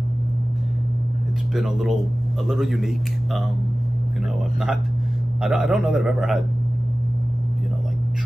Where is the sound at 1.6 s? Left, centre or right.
Centre.